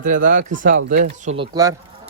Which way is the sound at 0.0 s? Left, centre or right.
Right.